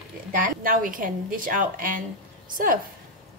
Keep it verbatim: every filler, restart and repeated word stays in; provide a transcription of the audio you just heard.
Done. Now we can dish out and serve.